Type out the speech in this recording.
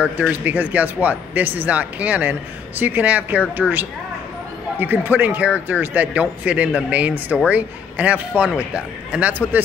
Characters, because guess what? This is not canon, so you can have characters, you can put in characters that don't fit in the main story and have fun with them. And that's what this